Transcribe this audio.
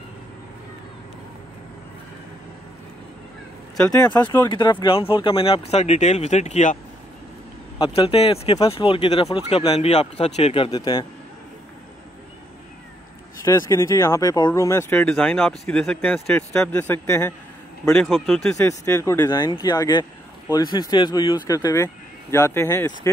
चलते हैं first floor की तरफ। ग्राउंड फ्लोर का मैंने आपके साथ डिटेल विजिट किया, अब चलते हैं इसके फर्स्ट फ्लोर की तरफ और उसका प्लान भी आपके साथ शेयर कर देते हैं। स्टेयर्स के नीचे यहाँ पे पाउडर रूम है। स्टेयर डिज़ाइन आप इसकी देख सकते हैं, स्टेयर स्टेप देख सकते हैं। बड़ी खूबसूरती से स्टेयर को डिज़ाइन किया गया और इसी स्टेयर्स को यूज़ करते हुए जाते हैं इसके।